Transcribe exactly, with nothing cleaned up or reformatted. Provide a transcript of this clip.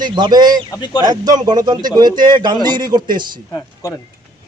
ভাবে আপনি করেন। একদম গণতান্ত্রিক ওয়েতে গান্ধীগিরি করতে এসেছি। হ্যাঁ, করেন।